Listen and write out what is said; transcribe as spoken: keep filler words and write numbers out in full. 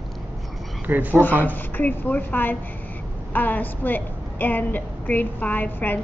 Grade four, five. Grade four, five, uh, split, and grade five French.